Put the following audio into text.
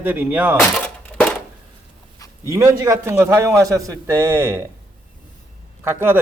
해드리면, 이면지 같은 거 사용하셨을 때 가끔가다.